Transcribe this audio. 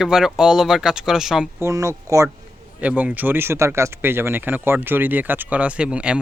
একেবারে all over কাজ করা সম্পূর্ণ কট এবং জরি সুতার কাজ পেয়ে যাবেন। এখানে কট জরি দিয়ে কাজ করা আছে এবং।